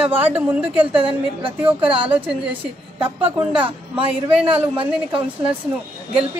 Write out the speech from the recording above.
Ward ముందుకెళ్తుందని మీరు ప్రతి ఒక్కరు ఆలోచన చేసి తప్పకుండా మా 24 మందిని కౌన్సిలర్స్ను గెలిపి.